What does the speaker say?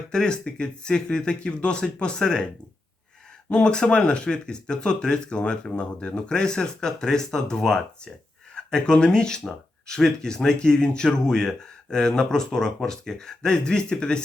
Характеристики цих літаків досить посередні. Ну, максимальна швидкість 530 км на годину, крейсерська 320. Економічна швидкість, на якій він чергує на просторах морських, десь 250.